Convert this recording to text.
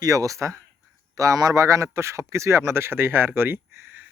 কি অবস্থা। তো আমার বাগানের তো সব কিছুই আপনাদের সাথেই শেয়ার করি।